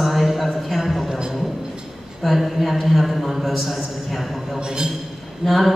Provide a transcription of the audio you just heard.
Side of the Capitol building, but you have to have them on both sides of the Capitol building. Not